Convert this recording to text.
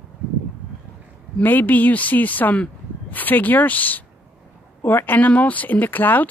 Maybe you see some figures or animals in the cloud.